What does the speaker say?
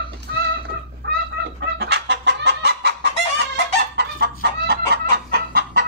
(no speech)